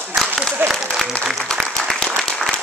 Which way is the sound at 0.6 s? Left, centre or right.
Right.